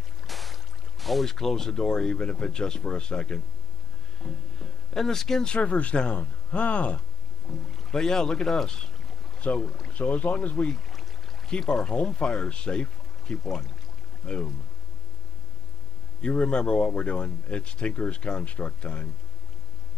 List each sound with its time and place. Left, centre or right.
0.3 s speech: centre
4.2 s music: centre
4.9 s speech: centre
7.5 s music: centre
7.9 s speech: centre
10.7 s a sound: centre
11.5 s speech: centre
16.2 s speech: centre